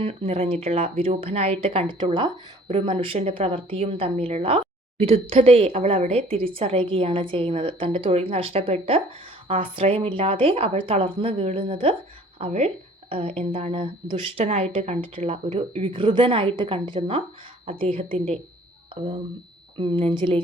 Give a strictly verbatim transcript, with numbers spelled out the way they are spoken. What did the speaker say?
നിറഞ്ഞിട്ടുള്ള, വിരൂപനായിട്ട് കണ്ടിട്ടുള്ള ഒരു മനുഷ്യന്റെ പ്രവൃത്തിയും തമ്മിലുള്ള വിരുദ്ധതയെ അവൾ അവിടെ തിരിച്ചറിയുകയാണ് ചെയ്യുന്നത്. തന്റെ തൊഴിൽ നഷ്ടപ്പെട്ട് ആശ്രയമില്ലാതെ അവൾ തളർന്നു വീഴുന്നത് അവൾ എന്താണ്, ദുഷ്ടനായിട്ട് കണ്ടിട്ടുള്ള, ഒരു വികൃതനായിട്ട് കണ്ടിരുന്ന അദ്ദേഹത്തിന്റെ നെഞ്ചിലേക്ക്.